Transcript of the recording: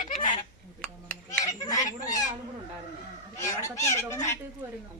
ഇതിന്റെ കൂടെ ഒരാളും കൂടെ ഉണ്ടായിരുന്നു. തുറന്നിട്ടേക്കുമായിരുന്നു.